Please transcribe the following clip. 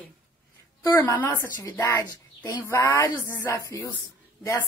Turma, a nossa atividade tem vários desafios.